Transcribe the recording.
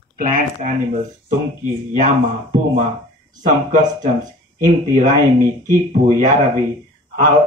Plants, animals, Tunki, Yama, Puma, some customs, Inti, Raimi, Kipu, Yaravi,